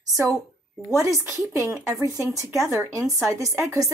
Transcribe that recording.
So what is keeping everything together inside this egg? Because